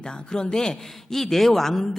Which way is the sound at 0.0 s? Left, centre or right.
Centre.